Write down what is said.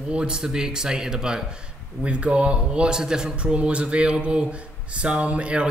Loads to be excited about. We've got lots of different promos available, some early